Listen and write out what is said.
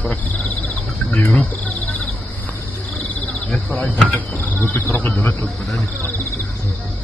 Die roep. Net vir daai ding. Hoop die krokodille tot binne in die pad.